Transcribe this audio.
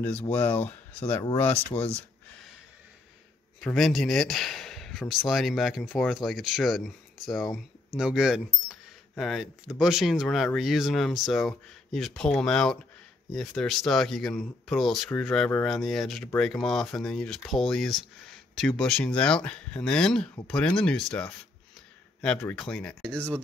As well, so that rust was preventing it from sliding back and forth like it should. So no good. All right, the bushings, we're not reusing them, so you just pull them out. If they're stuck, you can put a little screwdriver around the edge to break them off, and then you just pull these two bushings out, and then we'll put in the new stuff after we clean it. This is what